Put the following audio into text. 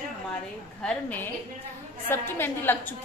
हमारे घर में सबकी मेहंदी लग चुकी।